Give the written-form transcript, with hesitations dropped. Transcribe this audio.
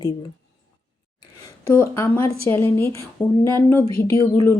দিব। তো আমার চ্যানেলে অন্যান্য ভিডিওগুলোর।